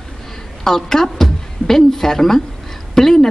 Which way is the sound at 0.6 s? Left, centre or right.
Centre.